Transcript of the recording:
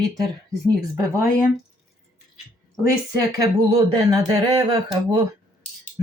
Вітер з ніг збиває. Листя, яке було де на деревах або